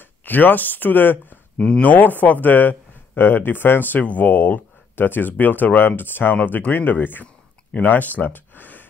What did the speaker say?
Just to the north of the defensive wall that is built around the town of the Grindavik in Iceland.